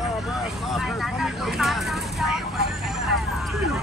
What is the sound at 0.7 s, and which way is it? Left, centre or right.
Speech, centre.